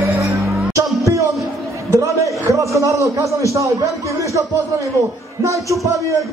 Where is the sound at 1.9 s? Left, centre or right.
Right.